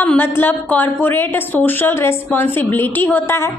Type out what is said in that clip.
मतलब corporate social responsibility होता है।